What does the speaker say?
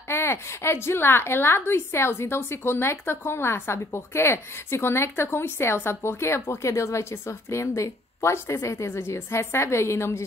É de lá, é lá dos céus. Então se conecta com lá, sabe por quê? Se conecta com os céus, sabe por quê? Porque Deus vai te surpreender. Pode ter certeza disso. Recebe aí em nome de